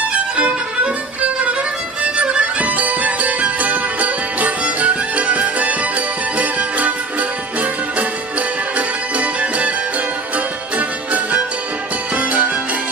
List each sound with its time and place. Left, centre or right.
0.1 s violin: right
2.1 s music: right